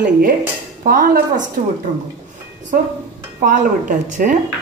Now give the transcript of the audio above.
இல்லையே பாலை ஃபஸ்ட்டு விட்டுருங்க. ஸோ பாலை விட்டாச்சு.